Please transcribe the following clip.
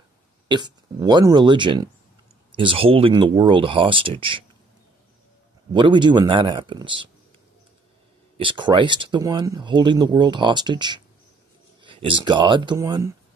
If one religion is holding the world hostage, what do we do when that happens? Is Christ the one holding the world hostage? Is God the one?